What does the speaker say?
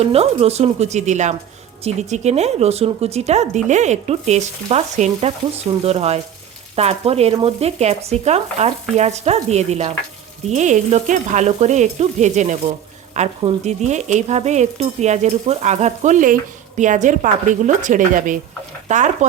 জন্য রসুন কুচি দিলাম। চিলি চিকেনে রসুন কুচিটা দিলে একটু টেস্ট বা সেন্টটা খুব সুন্দর হয়। তারপর এর মধ্যে ক্যাপসিকাম আর পেঁয়াজটা দিয়ে দিলাম। দিয়ে এগুলোকে ভালো করে একটু ভেজে নেব। আর খুন্তি দিয়ে এইভাবে একটু পেঁয়াজের উপর আঘাত করলেই পেঁয়াজের পাপড়িগুলো ছেড়ে যাবে। তারপর।